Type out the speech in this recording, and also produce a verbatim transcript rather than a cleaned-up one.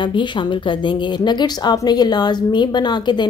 भी शामिल कर देंगे। नगेट्स आपने ये लाजमी बना के देना।